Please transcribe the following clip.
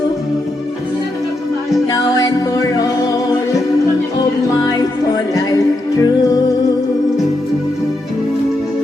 Now and for all of my whole life through.